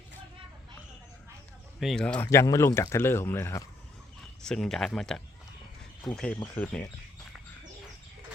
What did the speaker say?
นี่ก็ยังไม่ลงจากเทรลเลอร์ผมเลยนะครับ ซึ่งย้ายมาจาก กรุงเทพเมื่อคืนนี้